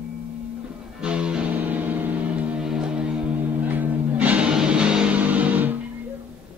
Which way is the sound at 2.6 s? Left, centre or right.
Centre.